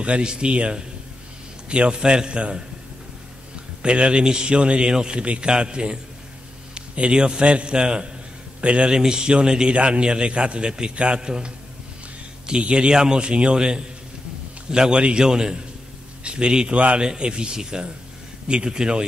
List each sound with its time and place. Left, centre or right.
0.0 s a man's voice: right